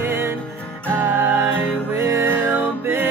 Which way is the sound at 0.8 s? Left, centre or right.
Right.